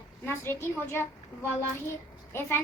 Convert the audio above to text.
Nasreddin Hoca vallahi efendi.